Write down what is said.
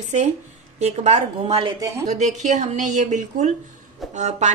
से एक बार घुमा लेते हैं। तो देखिए हमने ये बिल्कुल पानी।